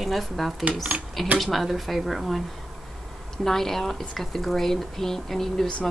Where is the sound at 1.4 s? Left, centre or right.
Centre.